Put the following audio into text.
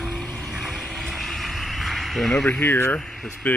Then over here, this big